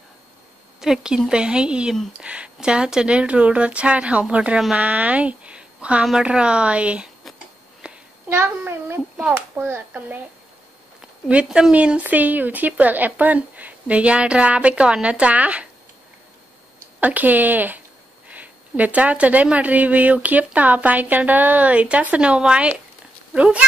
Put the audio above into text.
จะกินไปให้อิ่มจ้าจะได้รู้รสชาติของผลไม้ ความอร่อย แล้วทำไมไม่ปอกเปลือกกับแม่ วิตามินซีอยู่ที่เปลือกแอปเปิลเดี๋ยวยายลาไปก่อนนะจ๊ะ โอเค เดี๋ยวจ้าจะได้มารีวิวคลิปต่อไปกันเลย จ้าสโนไวท์รูป